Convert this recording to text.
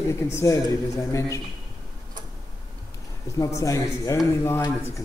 Conservative, as I mentioned. It's not saying it's the only line, it's a